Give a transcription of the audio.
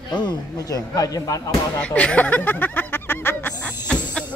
អឺមិនចឹង ហើយយើងបានអបអរសាទរ។